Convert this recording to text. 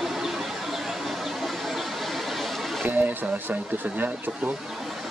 Oke, saya rasa itu saja cukup.